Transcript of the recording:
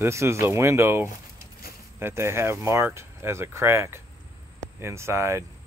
This is the window that they have marked as a crack inside.